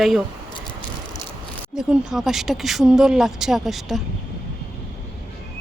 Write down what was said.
যাই হোক, দেখুন আকাশটা কি সুন্দর লাগছে আকাশটা।